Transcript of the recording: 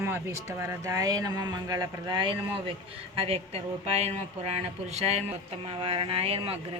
అభీష్టవరదాయ నమో మంగళప్రదాయ నమో అవ్యక్త రూపాయ నమో పురాణ పురుషాయ నమో ఉత్తమ వారణాయ నమో అగ్ర.